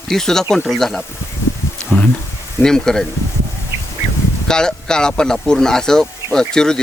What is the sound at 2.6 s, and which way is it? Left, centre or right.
Speech, centre.